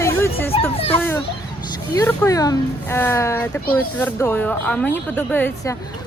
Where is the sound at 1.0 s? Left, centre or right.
Centre.